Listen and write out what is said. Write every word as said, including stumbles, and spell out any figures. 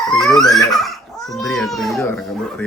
റീനു നല്ല സുന്ദരിയായിട്ട് റീനു ഇറങ്ങുന്നു.